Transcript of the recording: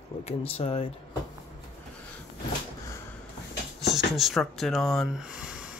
Look inside. This is constructed on